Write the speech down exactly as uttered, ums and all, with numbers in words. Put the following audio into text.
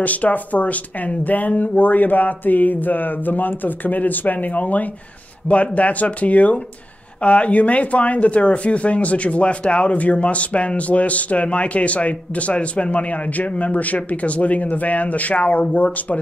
Stuff first and then worry about the, the, the month of committed spending only, but that's up to you. Uh, you may find that there are a few things that you've left out of your must spends list. In my case, I decided to spend money on a gym membership because living in the van, the shower works, but